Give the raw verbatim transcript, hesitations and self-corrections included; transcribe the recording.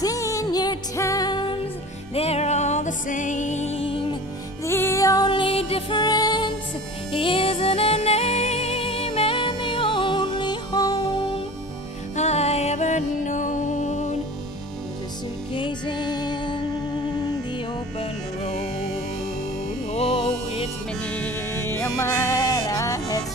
In your towns, they're all the same. The only difference isn't a name, and the only home I ever known was a suitcase in the open road. Oh, it's many a mile I had.